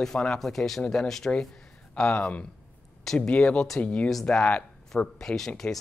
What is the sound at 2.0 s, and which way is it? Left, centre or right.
Speech, left.